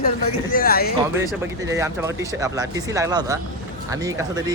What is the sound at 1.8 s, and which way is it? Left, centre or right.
Speech, centre.